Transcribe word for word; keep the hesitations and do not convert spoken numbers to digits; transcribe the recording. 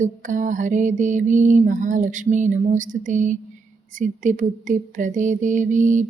దుఃఖ హరే దేవి మహాలక్ష్మి నమోస్తుతే. సిద్ధిబుద్ధిప్రదే దేవి.